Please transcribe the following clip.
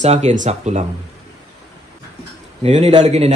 Sa akin, sakto lang. Ngayon ilalagay na